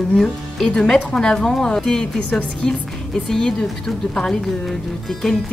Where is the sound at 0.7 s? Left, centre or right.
Centre.